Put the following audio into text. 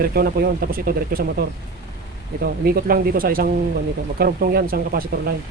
Diretso na po yun. Tapos ito, diretso sa motor. Ito, umikot lang dito sa isang, ano ito, magkarugtong yan, isang capacitor line.